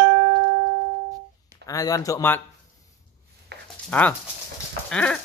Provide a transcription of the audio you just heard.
Ai cho ăn trộm mận? Hả?